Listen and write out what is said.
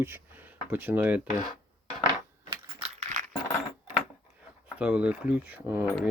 Починаєте, вставили ключ, він.